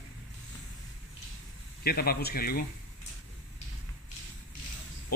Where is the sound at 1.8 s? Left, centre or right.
Left.